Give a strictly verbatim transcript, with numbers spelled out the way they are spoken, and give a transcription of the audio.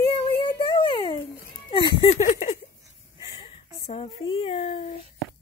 What are you doing? Sophia.